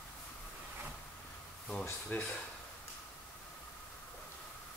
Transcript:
洋室です。